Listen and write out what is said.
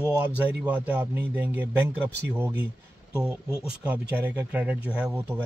वो आप ज़ाहिर बात है आप नहीं देंगे, बैंक्रप्सी होगी, तो वो उसका बेचारे का क्रेडिट जो है वो तो।